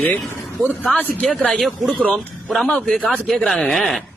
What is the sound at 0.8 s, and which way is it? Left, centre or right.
Speech, left.